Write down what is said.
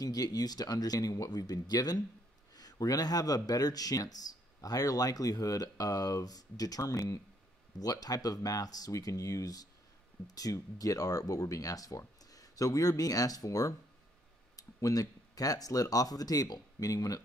Can get used to understanding what we've been given, we're going to have a better chance, a higher likelihood of determining what type of maths we can use to get what we're being asked for. So we are being asked for when the cat slid off of the table, meaning when it